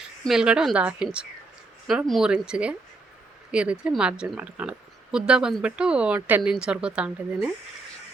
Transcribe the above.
ಮೇಲ್ಗಡೆ ಒಂದು half inch ನೋಡಿ, 3 ಇಂಚಿಗೆ ಈ ರೀತಿ ಮಾರ್ಜಿನ್ ಮಾಡ್ಕೊಳ್ಳೋದು. ಉದ್ದ ಬಂದುಬಿಟ್ಟು 10 ಇಂಚ್ವರೆಗೂ ತಗೊಂಡಿದ್ದೀನಿ.